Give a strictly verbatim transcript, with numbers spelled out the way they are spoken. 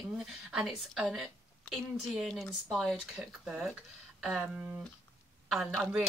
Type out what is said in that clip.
And it's an Indian inspired cookbook, um, and I'm really